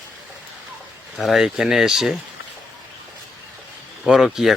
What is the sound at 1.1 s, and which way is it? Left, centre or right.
Speech, centre.